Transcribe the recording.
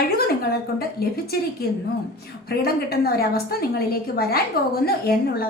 കഴിവ് നിങ്ങളെ കൊണ്ട് ലഭിച്ചിരിക്കുന്നു. ഫ്രീഡം കിട്ടുന്ന ഒരവസ്ഥ നിങ്ങളിലേക്ക് വരാൻ പോകുന്നു എന്നുള്ള.